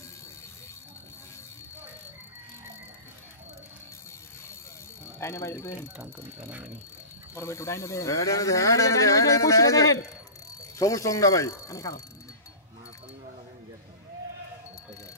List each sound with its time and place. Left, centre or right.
5.2 s speech: left
7.3 s speech: left